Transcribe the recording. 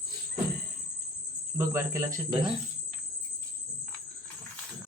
बघ बारके, लक्षात ठेव हा.